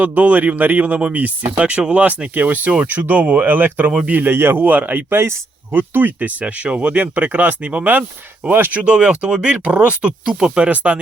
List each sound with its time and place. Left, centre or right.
0.0 s speech: right
5.1 s speech: right
5.7 s speech: right
8.8 s speech: centre